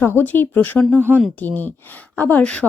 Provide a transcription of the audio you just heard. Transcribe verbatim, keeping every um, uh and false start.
সহজেই প্রসন্ন হন তিনি। আবার।